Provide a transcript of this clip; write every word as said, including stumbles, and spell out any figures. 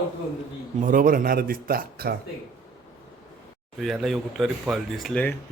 बरोबर येणार दिसता अख्खा. तर याला यो कुठलं तरी फल दिसले.